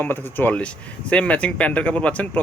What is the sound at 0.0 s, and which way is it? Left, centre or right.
Speech, left.